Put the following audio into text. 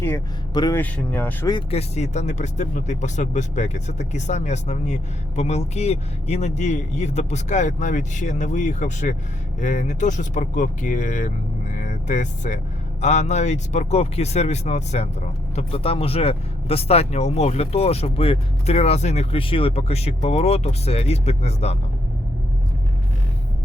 Перевищення швидкості та непристебнутий пасок безпеки. Це такі самі основні помилки. Іноді їх допускають, навіть ще не виїхавши не то що з парковки ТСЦ, а навіть з парковки сервісного центру. Тобто там вже достатньо умов для того, щоб ви в три рази не включили показчик повороту, все, іспит не здано.